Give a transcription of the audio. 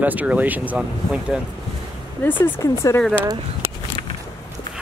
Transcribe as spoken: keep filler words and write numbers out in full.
Investor relations on LinkedIn. This is considered a